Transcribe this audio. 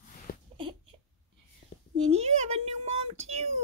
And you have a new mom too.